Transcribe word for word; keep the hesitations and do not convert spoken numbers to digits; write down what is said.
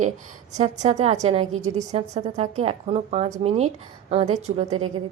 স্যাঁতস্যাঁতে আছে নাকি, যদি স্যাঁতস্যাঁতে থাকে এখনও পাঁচ মিনিট আমাদের চুলোতে রেখে দিতে।